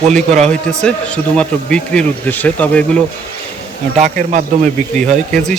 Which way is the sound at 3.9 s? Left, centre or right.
Right.